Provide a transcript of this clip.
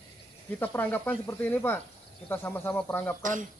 Kita peranggapkan seperti ini Pak. Kita sama-sama peranggapkan.